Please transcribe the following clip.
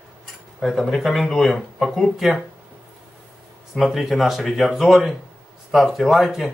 Поэтому рекомендуем к покупке. Смотрите наши видеообзоры, ставьте лайки.